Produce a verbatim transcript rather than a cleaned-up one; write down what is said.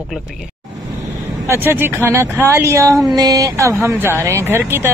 भूख लग रही है। अच्छा जी, खाना खा लिया हमने, अब हम जा रहे हैं घर की तरफ।